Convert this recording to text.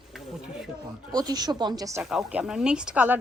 2550। 2550 টাকা। ওকে, আমরা next colour.